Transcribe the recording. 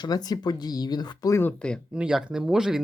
На ці події він вплинути ніяк не може. Він